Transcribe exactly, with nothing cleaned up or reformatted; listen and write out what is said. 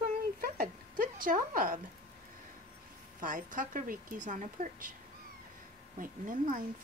Them fed. Good job. Five kakarikis on a perch, waiting in line.